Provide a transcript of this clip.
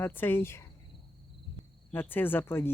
На цей заповідник.